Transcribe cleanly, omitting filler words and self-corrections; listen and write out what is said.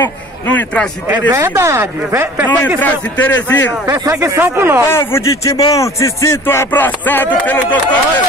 Não entrasse em Teresina. É verdade. Não entrasse em Teresina. Perseguição com nós. Povo de Timon, se sintam abraçado pelo doutor.